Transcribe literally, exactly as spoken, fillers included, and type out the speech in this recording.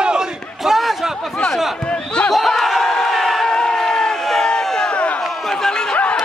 Pra fechar, pra fechar! Coisa linda!